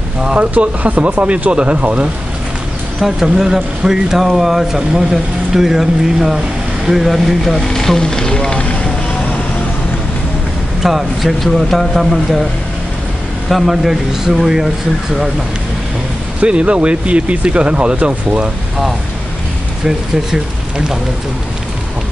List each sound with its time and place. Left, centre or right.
0.4 s speech: right
3.0 s speech: centre; by 8.9 s left
10.8 s speech: centre
13.5 s speech: centre
16.3 s speech: right
20.2 s speech: centre